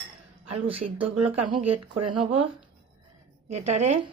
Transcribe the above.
আলু সিদ্ধগুলোকে আমি গ্রেট করে নেব গেটারে।